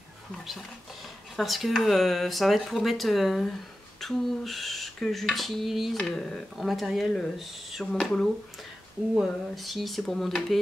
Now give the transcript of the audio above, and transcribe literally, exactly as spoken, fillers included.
Comme ça. Parce que euh, ça va être pour mettre euh, tout ce que j'utilise euh, en matériel euh, sur mon colo, ou euh, si c'est pour mon D P.